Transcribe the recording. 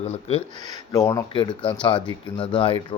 ആളുകൾക്ക് ലോണൊക്കെ എടുക്കാൻ സാധിക്കുന്നതായിട്ടുള്ള.